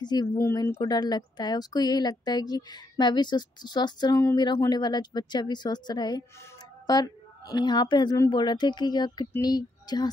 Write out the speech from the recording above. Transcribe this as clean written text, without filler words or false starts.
किसी वुमेन को डर लगता है, उसको यही लगता है कि मैं भी स्वस्थ रहूँ, मेरा होने वाला बच्चा भी स्वस्थ रहे। पर यहाँ पे हस्बैंड बोल रहे थे कि यह किडनी जहाँ।